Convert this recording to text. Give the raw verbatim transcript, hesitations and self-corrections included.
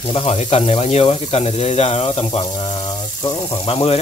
Người bác hỏi cái cần này bao nhiêu ấy, cái cần này từ đây ra nó tầm khoảng cỡ khoảng ba mươi đấy.